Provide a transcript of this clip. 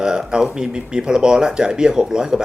เอามีพรบละจ่ายเบี้ย 600 กว่าบาท